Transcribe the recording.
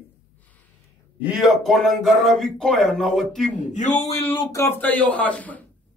Ia ko na qaravi koya na watimu. You will look after your husband.